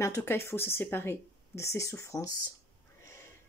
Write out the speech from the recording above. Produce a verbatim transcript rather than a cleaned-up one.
Mais en tout cas, il faut se séparer de ces souffrances.